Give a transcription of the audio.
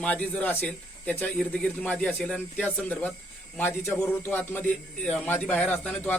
मादी जर असेल, त्याच्या इर्दगिर्द मादी असेल आणि त्या संदर्भात मादीच्या बरोबर तो आतमध्ये, मादी बाहेर असताना तो.